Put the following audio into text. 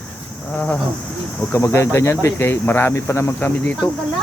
Ah, huwag ka maganyan, Bit, kay marami pa naman kami dito.